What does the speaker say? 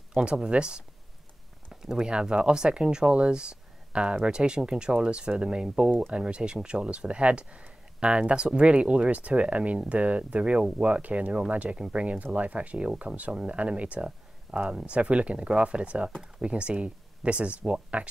On top of this, we have offset controllers, rotation controllers for the main ball, and rotation controllers for the head. And that's what really all there is to it. I mean, the real work here and the real magic and bringing him to life actually all comes from the animator. So if we look in the graph editor, we can see this is what